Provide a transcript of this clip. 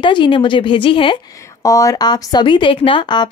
जी ने मुझे भेजी है और आप सभी देखना, आप।